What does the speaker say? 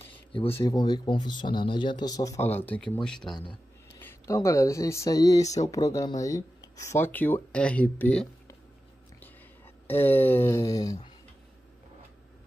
E vocês vão ver que vão funcionar. Não adianta eu só falar, eu tenho que mostrar, né? Então, galera, é isso aí. Esse é o programa aí, Fuck You RP.